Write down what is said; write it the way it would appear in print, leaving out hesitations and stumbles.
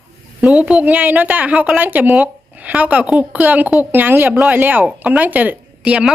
หนูพุกใหญ่เนาะจ้าเฮากำลังจะหมกเฮาก็คลุกเครื่องคลุกหยังเรียบร้อยแล้วกำลังจะเตรียมมา